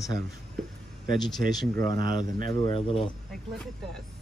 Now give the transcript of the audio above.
Have vegetation growing out of them everywhere. A little Like, look at this.